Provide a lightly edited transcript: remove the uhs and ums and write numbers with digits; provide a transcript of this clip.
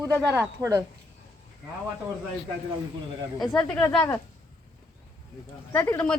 उद्या जरा थोडं. का वाटावर जाईल काय ते अजून कोणाला काय ए, सर तिकडे जाग, जा तिकडे.